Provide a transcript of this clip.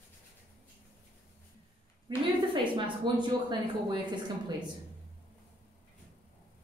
Remove the face mask once your clinical work is complete.